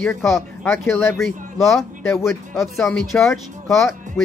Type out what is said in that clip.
Your call. I kill every law that would have saw me charged, caught with.